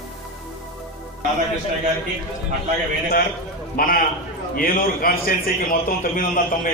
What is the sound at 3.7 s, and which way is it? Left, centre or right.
A man's voice, left.